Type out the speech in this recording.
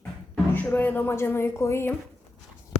Şuraya da macanayı koyayım.